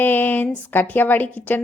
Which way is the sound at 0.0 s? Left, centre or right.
Left.